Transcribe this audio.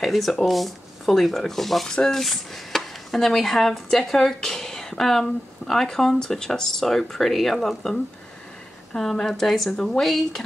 Okay, these are all fully vertical boxes. And then we have deco icons, which are so pretty. I love them. Our days of the week. And